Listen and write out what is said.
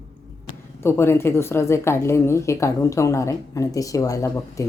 तोपर्यंत हे दुसरं जे काढले मी हे काढून ठेवणार आहे आणि ते शिवायला बघते.